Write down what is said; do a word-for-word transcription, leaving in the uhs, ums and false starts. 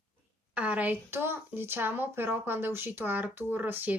Ha retto, diciamo, però quando è uscito Arthur si è